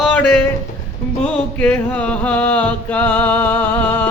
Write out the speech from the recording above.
পড়ে বুকে হাহাকার।